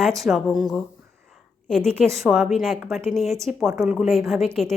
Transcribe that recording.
এলাচ, লবঙ্গ। এদিকে সোয়াবিন এক বাটি নিয়েছি, পটলগুলো এইভাবে কেটে।